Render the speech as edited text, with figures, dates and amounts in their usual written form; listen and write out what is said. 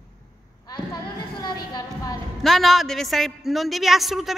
Al tallone sulla riga non vale. No, no, deve stare, non devi assolutamente.